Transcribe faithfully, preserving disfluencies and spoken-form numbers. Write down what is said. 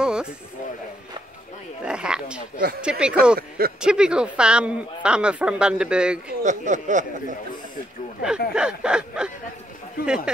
Course, the hat. Typical, typical farm farmer from Bundaberg.